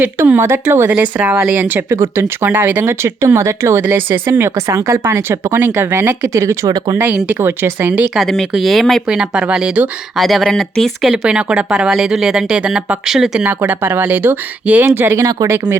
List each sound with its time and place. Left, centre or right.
0.0 s speech: right
0.9 s speech: centre; by 3.8 s right
3.8 s speech: right
6.7 s speech: right
7.3 s speech: right
8.1 s speech: centre
9.0 s speech: centre
10.2 s speech: centre
11.1 s speech: centre
11.9 s speech: centre
13.4 s speech: right